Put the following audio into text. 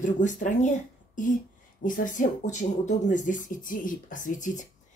В другой стране, и не совсем очень удобно здесь идти и осветить.